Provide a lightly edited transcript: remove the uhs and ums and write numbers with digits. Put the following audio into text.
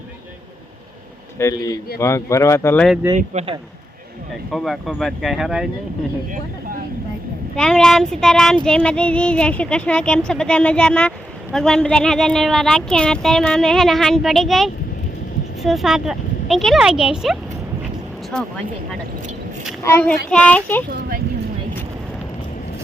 થેલી ભંગ ભરવા તો લઈ જ જઈ પડે ને. કઈ ખોબા ખોબા તો કઈ હરાય નહીં. રામ રામ સીતારામ, જય માતાજી, જય શ્રી કૃષ્ણ. કેમ છો બધા? મજામાં? ભગવાન બધાને હાજર નરવા રાખીએ. અને અત્યારે અમે હે ને હાન પડી ગઈ. શું 7 એ કેટલા વાગ્યા છે? 6 વાગે, 6:30. અચ્છા, થયા છે. 6 વાગે હું આવી.